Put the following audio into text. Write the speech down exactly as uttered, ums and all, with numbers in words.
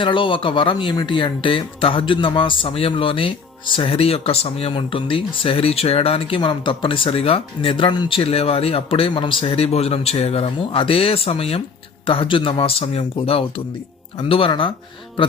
నెలలో ఒక వరం ఏమిటి అంటే తహజ్జుద్ నమాజ్ సమయంలోనే సెహరీ యొక్క సమయం ఉంటుంది. సెహరీ చేయడానికి మనం తప్పనిసరిగా నిద్ర నుంచి లేవాలి, అప్పుడే మనం సెహరీ భోజనం చేయగలము. అదే సమయం తహజ్జుద్ నమాజ్ సమయం కూడా అవుతుంది. అందువలన.